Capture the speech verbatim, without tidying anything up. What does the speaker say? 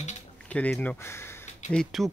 Quel est le nom? Et tout.